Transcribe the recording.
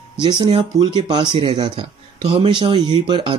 Jason यहाँ pool के पास ही रहता था, तो हमेशा वह यहीं पर आता।